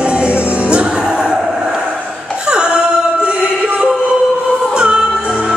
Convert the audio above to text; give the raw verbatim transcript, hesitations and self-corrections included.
How did your father?